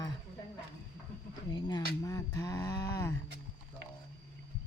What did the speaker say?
สวยงามมากค่ะ